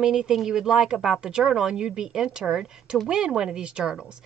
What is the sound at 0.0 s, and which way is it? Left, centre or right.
Speech, centre.